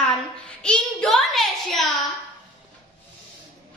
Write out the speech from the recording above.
Indonesia.